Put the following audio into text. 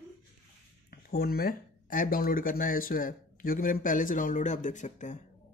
Phone में app download करना है, एसओ ऐप, जो कि मेरे में पहले से डाउनलोड है, आप देख सकते हैं।